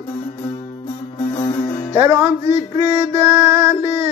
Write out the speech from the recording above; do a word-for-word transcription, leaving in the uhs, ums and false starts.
Her an zikredelim.